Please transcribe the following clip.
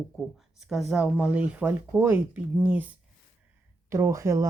Сказав малий Хвалько і підніс трохи.